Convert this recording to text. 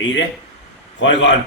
เด้ คอยก่อน